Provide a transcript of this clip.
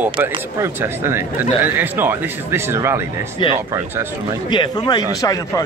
But it's a protest, isn't it? And it's not. This is a rally. This, not a protest for me. Yeah, for me, this ain't a protest.